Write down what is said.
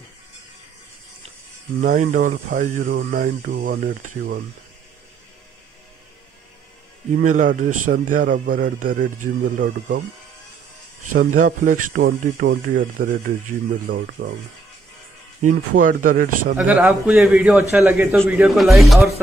9550921831. Email address sandhyarabbar@gmail.com, sandhyaflex2020@gmail.com, info@. अगर आपको ये वीडियो अच्छा लगे तो वीडियो को लाइक और।